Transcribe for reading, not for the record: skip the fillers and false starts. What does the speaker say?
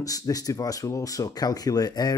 This device will also calculate air